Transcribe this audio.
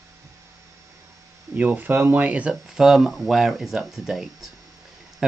Your firmware is up to date.